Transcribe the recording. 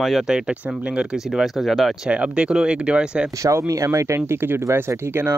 आ जाता है touch sampling अगर किसी डिवाइस का ज़्यादा अच्छा है। अब देख लो एक डिवाइस है Xiaomi Mi 10T की जो डिवाइस है, ठीक है ना,